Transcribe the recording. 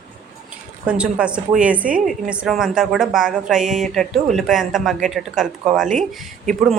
కొంచెం పసుపు వేసి ఈ మిశ్రమం అంతా కూడా బాగా ఫ్రై అయ్యేటట్టు, ఉల్లిపాయ అంతా మగ్గేటట్టు కలుపుకోవాలి. ఇప్పుడు.